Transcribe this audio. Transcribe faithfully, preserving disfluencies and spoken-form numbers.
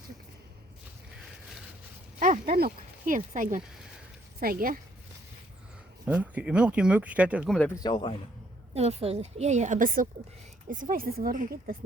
Ah, da noch. Hier, zeig mal. Zeig, ja. Ne? Gibt immer noch die Möglichkeit, guck mal, da wächst ja auch eine. Aber voll. Ja, ja, aber so. Ich weiß nicht, warum geht das.